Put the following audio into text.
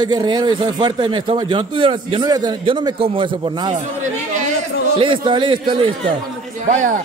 Guerrero y soy fuerte de mi estómago. Yo no me como eso por nada. Listo, listo, listo. Vaya.